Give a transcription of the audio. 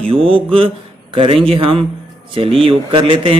योग करेंगे हम। चलिए योग कर लेते हैं।